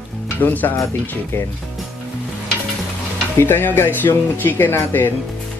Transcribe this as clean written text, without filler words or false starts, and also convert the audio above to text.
doon sa ating chicken. Kita nyo guys, yung chicken natin.